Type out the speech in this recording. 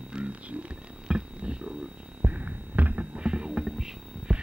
Pizza. Shove it in my nose.